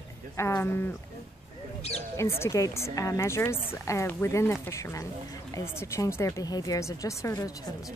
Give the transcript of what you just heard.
Instigate measures within the fishermen is to change their behaviors or just sort of.